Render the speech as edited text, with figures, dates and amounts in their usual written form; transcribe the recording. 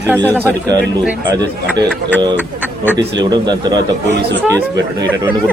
Vigilance అధికారులు ఆదేశం అంటే నోటీసులు ఇవ్వడం, దాని తర్వాత పోలీసులు కేసు పెట్టడం, ఇటువంటి కూడా.